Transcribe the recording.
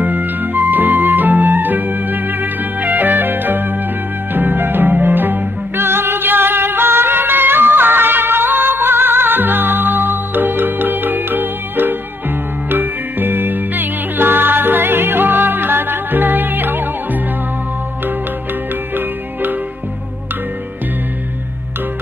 Đường Trần Văn Miếu ai có qua cầu, tình là dây oan là chút lấy âu sầu.